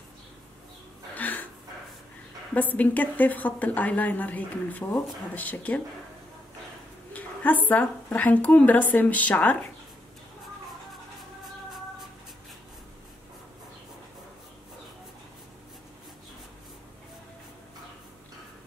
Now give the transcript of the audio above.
بس بنكثف خط الايلاينر هيك من فوق بهذا الشكل. هسا رح نقوم برسم الشعر.